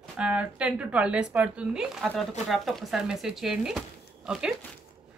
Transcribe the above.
10 to 12 days పడుతుంది. ఆ తర్వాత కూడా రాకపోతే ఒక్కసారి మెసేజ్ చేయండి. ఓకే.